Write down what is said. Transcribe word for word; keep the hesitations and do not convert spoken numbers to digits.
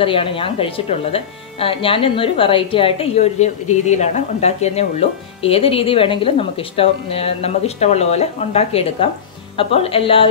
കറിയാണ് ഞാൻ കഴിച്ചിട്ടുള്ളത്. ഞാനിന്നൊരു വെറൈറ്റി ആയിട്ട് ഈ ഒരു രീതിയിലാണ് ഉണ്ടാക്കിയതേ ഉള്ളൂ. ഏത് രീതി വേണമെങ്കിലും നമുക്കിഷ്ടം നമുക്കിഷ്ടമുള്ള പോലെ ഉണ്ടാക്കിയെടുക്കാം. അപ്പോൾ എല്ലാവരും.